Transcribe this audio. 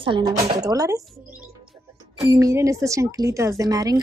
Salen a $20. Y miren estas chanclitas de Madden.